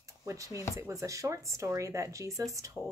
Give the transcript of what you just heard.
which means it was a short story that Jesus told.